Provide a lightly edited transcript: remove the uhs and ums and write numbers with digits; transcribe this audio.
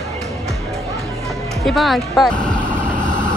Okay, bye. Bye.